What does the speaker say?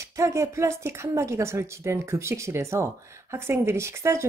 식탁에 플라스틱 칸막이가 설치된 급식실에서 학생들이 식사